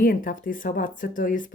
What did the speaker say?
Mięta w tej sałatce to jest.